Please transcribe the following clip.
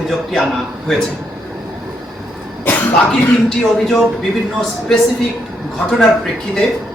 অভিযোগটি আনা হয়েছে। বাকি তিনটি অভিযোগ বিভিন্ন স্পেসিফিক ঘটনার প্রেক্ষিতে।